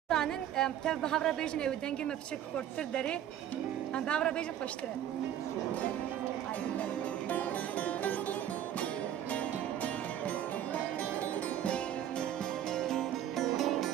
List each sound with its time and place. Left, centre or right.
0.1 s speech: centre
6.8 s music: left
11.6 s music: centre